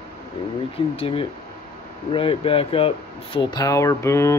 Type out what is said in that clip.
And we can dim it right back up, full power, boom.